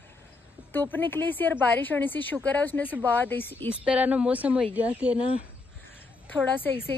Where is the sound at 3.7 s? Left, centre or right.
Centre.